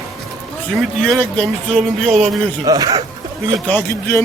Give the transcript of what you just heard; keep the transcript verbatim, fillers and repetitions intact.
Simit yiyerek de Mister Olympia olabilirsin. Çünkü takipçilerin